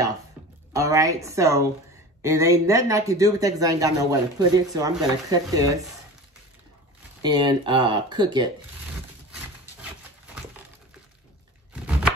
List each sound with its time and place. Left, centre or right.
0.7 s a man's voice: centre
7.2 s a man's voice: centre
11.7 s a sound: centre